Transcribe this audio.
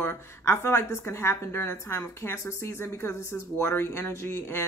I feel like this can happen during a time of Cancer season because this is watery energy.